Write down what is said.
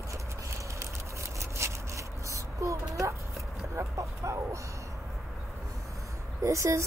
This is